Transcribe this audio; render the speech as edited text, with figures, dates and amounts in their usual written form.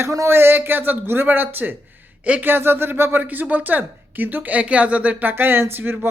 এখনও এ কে আজাদ ঘুরে বেড়াচ্ছে। এ কে আজাদের ব্যাপারে কিছু বলছেন, কিন্তু এ কে আজাদের টাকায় এনসিপির।